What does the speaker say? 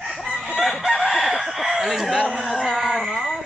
Kalendar mo na sa ano?